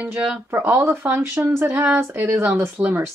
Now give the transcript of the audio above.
Ninja. For all the functions it has, it is on the slimmer